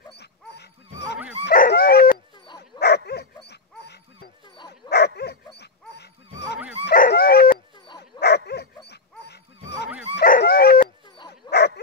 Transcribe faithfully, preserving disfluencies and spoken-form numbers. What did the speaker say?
Over here.